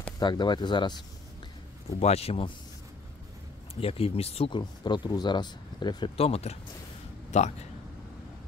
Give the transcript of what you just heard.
Так, давайте зараз побачимо, який вміст цукру. Протру зараз рефрактометр. Так.